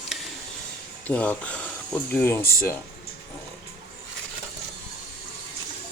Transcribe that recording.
Так, подивимося.